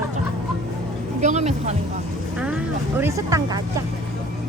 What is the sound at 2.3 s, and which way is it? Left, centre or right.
Speech, centre.